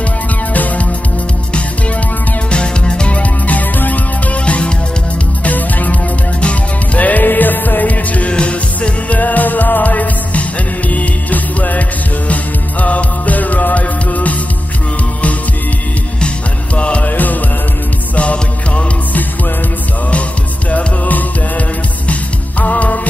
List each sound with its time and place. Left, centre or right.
2.5 s music: left
3.2 s music: left
4.5 s music: left
5.4 s music: left
8.3 s music: left
9.2 s music: left
12.8 s music: left
16.7 s music: left
18.1 s music: left
20.7 s music: left